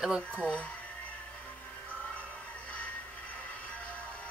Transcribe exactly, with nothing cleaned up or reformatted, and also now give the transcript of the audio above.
It looked cool.